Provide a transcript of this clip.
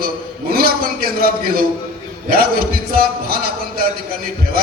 म्हणून आपण केंद्रात गेलो. या गोष्टीचा भान आपण त्या ठिकाणी ठेवायला.